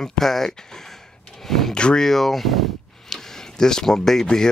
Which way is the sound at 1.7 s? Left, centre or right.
Left.